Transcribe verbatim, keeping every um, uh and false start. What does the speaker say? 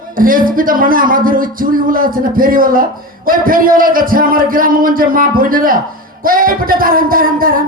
রেসিপিটা মানে আমাদের ওই চুরিওয়ালা আছে না, ফেরিওয়ালা, ওই ফেরিওয়ালার কাছে আমার গ্রামগঞ্জের মা বোনেরা কই বেটা দাঁড়ান দাঁড়ান দাঁড়ান।